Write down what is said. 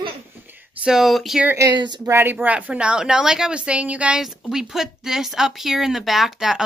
So here is Bratty Brat for now. Now, like I was saying, you guys, we put this up here in the back, that